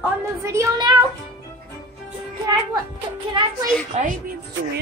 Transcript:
On the video now? Can I please? Why are you being so weird?